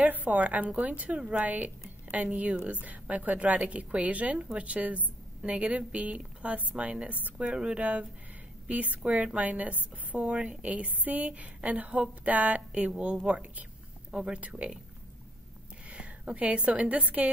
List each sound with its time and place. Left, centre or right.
0.0 s a woman's voice: right
15.9 s a woman's voice: right